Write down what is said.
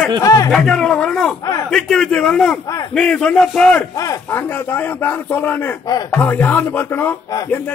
வரணும், திக்கி விஜய் வரணும். நீ சொன்ன பார், அங்க தாயம் பேர சொல்றான்னு அவன் யாருன்னு பார்க்கணும். எந்த.